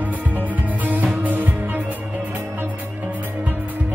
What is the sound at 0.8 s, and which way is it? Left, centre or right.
Music, right.